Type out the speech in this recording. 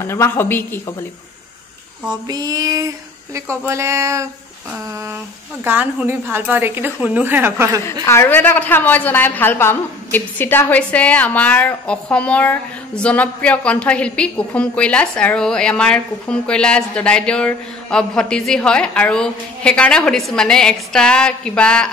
তোমাৰ হবি কি ক'ব লাগিব? হবি বুলি ক'বলৈ মই গান শুনি ভাল পাওঁ দেই, কিন্তু শুনোহে অকল। আৰু এটা কথা মই জনাই ভাল পাম, ইপচিতা হৈছে আমাৰ অসমৰ জনপ্ৰিয় কণ্ঠশিল্পী কুসুম কৈলাশ আৰু আমাৰ কুসুম কৈলাশ দদাইদেউৰ ভতিজী হয় আৰু সেইকাৰণে সুধিছোঁ, মানে এক্সট্ৰা কিবা।